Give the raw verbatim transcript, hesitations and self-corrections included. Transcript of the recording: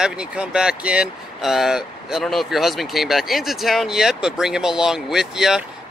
Having you come back in. Uh, I don't know if your husband came back into town yet, but bring him along with you.